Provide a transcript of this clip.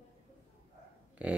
Oke.